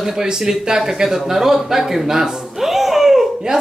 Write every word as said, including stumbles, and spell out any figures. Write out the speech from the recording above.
Повеселить так, как этот народ, так и нас. Я.